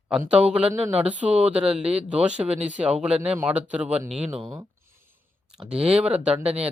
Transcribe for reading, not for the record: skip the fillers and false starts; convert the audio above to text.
ಅಂಥವುಗಳನ್ನು ನಡೆಸುವುದರಲ್ಲಿ ದೋಷವೆನಿಸಿ ಅವುಗಳನ್ನೇ ಮಾಡುತ್ತಿರುವ ನೀನು ದೇವರ ದಂಡನೆಯ.